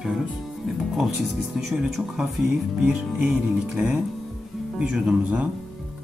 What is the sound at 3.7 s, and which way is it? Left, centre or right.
Speech, centre.